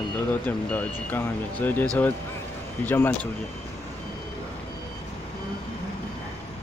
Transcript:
很多都电不到，以及刚好远，所以列车会比较慢出现。